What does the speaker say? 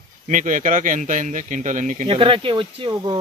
మీకు ఎకరాకి ఎంత అయింది క్వింటాల్? ఎన్ని క్వింటాల్? ఎకరాకి వచ్చి ఒక